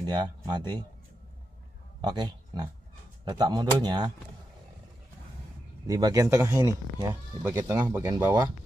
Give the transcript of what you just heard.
Dia mati. Oke, nah letak modulnya di bagian tengah ini ya, di bagian tengah bagian bawah.